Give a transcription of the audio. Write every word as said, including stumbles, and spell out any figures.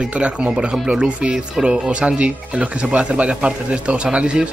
Victorias como por ejemplo Luffy, Zoro o Sanji, en los que se puede hacer varias partes de estos análisis.